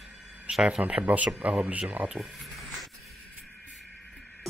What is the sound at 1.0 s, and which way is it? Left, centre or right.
Speech, right.